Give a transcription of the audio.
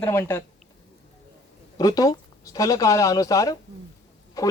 म्हणतात. ऋतू स्थलकालानुसार.